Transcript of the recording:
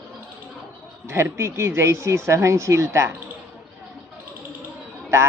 धरती की जैसी सहनशीलता।